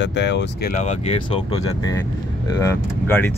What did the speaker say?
जाता है और उसके अलावा गियर सॉफ्ट हो जाते हैं, गाड़ी।